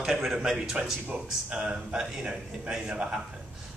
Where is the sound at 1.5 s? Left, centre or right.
Right.